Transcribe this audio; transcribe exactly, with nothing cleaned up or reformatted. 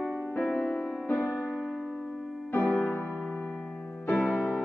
(no speech)